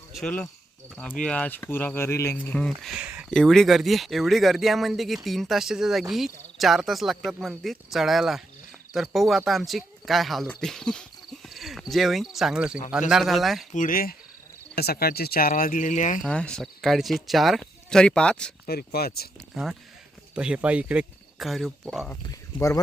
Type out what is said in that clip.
चलो, अभी आज पूरा कर ही लेंगे. एवढी गर्दी, एवढी गर्दी आहे म्हणते की 3 तासाच्या जागी 4 तास लागतात म्हणते चढायला. तर पाहू आता आमची काय हाल होते. जे होईन चांगलंच होईन. अंधार झालाय. पुढे सकाळचे 4 वाजलेले आहे. हा, सकाळचे 4, सॉरी, 5. सॉरी, 5. हा, तर हे पा इकडे. अरे बापरे, बरोबर.